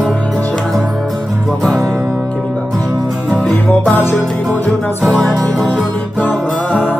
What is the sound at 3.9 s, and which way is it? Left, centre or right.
Music, left.